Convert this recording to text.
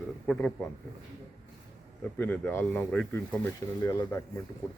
ಕೊಟ್ರಪ್ಪ ಅಂತೇಳಿ. ತಪ್ಪೇನಿದೆ? ಅಲ್ಲಿ ನಾವು ರೈಟ್ ಟು ಇನ್ಫಾರ್ಮೇಷನಲ್ಲಿ ಎಲ್ಲ ಡಾಕ್ಯುಮೆಂಟು ಕೊಡ್ತೀವಿ.